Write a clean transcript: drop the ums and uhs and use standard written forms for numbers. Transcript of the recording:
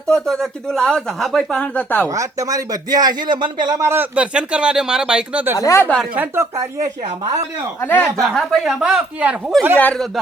તો કીધું લાવો જહાભાઈ પાસે જતા આવું. વાત તમારી બધી હાચી, એટલે મને પેલા મારા દર્શન કરવા દે, મારા બાઈક નો દર્શન કરવા દો. અલે દર્શન તો કરીએ છે અમાર. અલે જહાભાઈ અમાર કે યાર હું યાર.